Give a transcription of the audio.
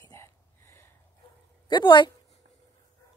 Good boy.